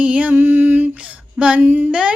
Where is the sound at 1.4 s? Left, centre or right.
Right.